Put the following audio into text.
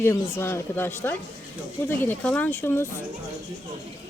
Var arkadaşlar. Burada yine kalanşomuz.